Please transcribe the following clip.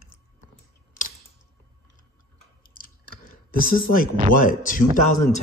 This is like what, 2010?